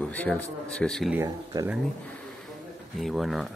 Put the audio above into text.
Oficial Cecilia Calani. Y bueno,